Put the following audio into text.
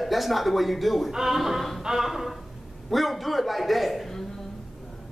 That's not the way you do it. We don't do it like that.